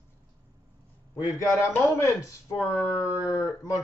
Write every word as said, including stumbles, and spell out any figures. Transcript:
We've got a moment for Montreal.